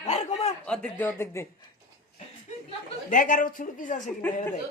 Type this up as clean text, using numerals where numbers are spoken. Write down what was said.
আরে কমা। অর্ধেক দে, অর্ধেক দে। দেখ আর ছোট পিস আছে কিনা এটা দেখ।